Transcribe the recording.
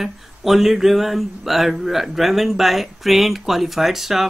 Only driven by trained qualified staff.